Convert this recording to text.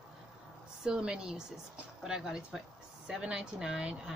So many uses, but I got it for $7.99.